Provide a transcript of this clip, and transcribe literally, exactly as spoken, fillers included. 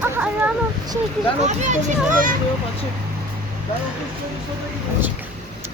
Ah, ayağıma şey Ben otuz komisyona gidiyorum, açık. Ben otuz komisyona gidiyorum. Açık.